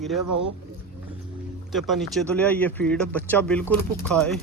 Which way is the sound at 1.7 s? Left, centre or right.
Centre.